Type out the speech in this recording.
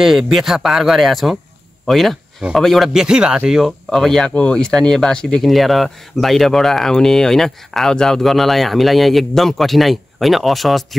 व्यथा पार गरेका छौँ होइन। अब एउटा व्यथै भएको थियो यो। अब यहाँको स्थानीयवासीदेखि लिएर बाहिरबाट आउने होइन, आवत जावत गर्नलाई हामीलाई यहाँ एकदम कठिनाइ होइन, असहज थियो।